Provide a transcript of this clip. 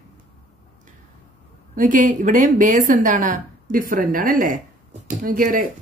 നോക്കിയേ, ഇവിടെയും ബേസ് എന്താണ്? ഡിഫറെന്റ് ആണ് അല്ലേ? നോക്കിയേ.